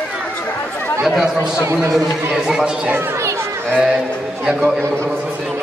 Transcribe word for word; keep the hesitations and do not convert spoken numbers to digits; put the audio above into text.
Ja teraz mam szczególne wyróżnienie, zobaczcie, e, jako, jako prowadzący.